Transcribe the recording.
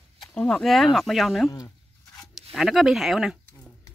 Ủa, ngọt ghê, ngọt mà giòn nữa. Tại nó có bị thẹo nè.